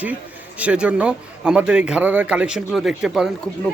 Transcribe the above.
সেজন্য আমাদের এই ঘাড়ারার কালেকশনগুলো দেখতে পারেন, খুব।